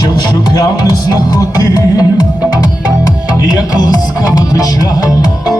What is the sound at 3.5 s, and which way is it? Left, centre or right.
Music, left.